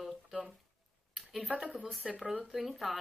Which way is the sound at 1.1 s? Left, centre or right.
Centre.